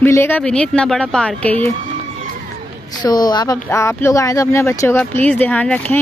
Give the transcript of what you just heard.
मिलेगा भी नहीं, इतना बड़ा पार्क है ये। सो आप लोग आए तो अपने बच्चों का प्लीज़ ध्यान रखें।